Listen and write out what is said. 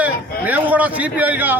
మేము కూడా సిపిఐగా.